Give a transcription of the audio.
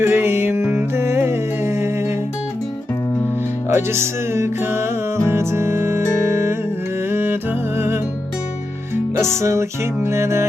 Yüreğimde acısı kaldı. Dön, nasıl kimle.